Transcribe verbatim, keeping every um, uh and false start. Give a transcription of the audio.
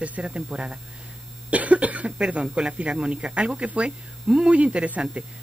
Tercera temporada. Perdón, con la Filarmónica. Algo que fue muy interesante.